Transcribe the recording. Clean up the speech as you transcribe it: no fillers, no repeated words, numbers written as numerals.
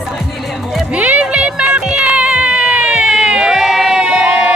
Vive les mariés!